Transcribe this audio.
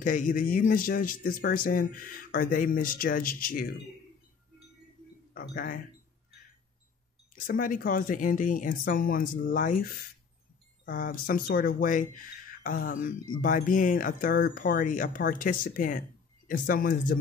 Okay, either you misjudged this person or they misjudged you. Okay. Somebody caused an ending in someone's life, some sort of way, by being a third party, a participant in someone's